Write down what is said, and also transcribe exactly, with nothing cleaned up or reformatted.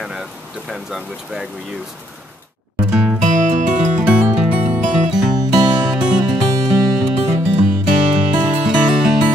Kinda depends on which bag we use.